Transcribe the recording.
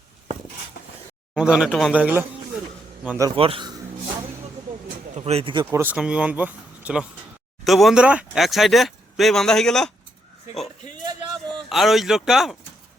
আমাদের অনেকটা বাঁধা হয়ে গেল। বাঁধার পর তারপরে এইদিকে করস কামি বাঁধবো। চলো তো বন্ধুরা, এক সাইডে প্রায় বাঁধা হয়ে গেল, আর ওই লোকটা।